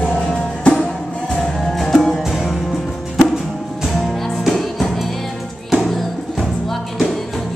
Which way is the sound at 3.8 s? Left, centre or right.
Centre.